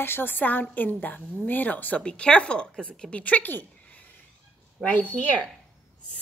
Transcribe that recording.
Special sound in the middle, so be careful because it can be tricky. Right here.